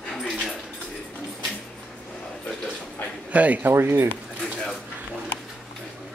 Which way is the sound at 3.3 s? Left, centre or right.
Right.